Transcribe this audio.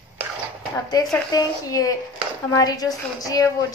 आप देख सकते हैं कि ये हमारी जो सूजी है वो।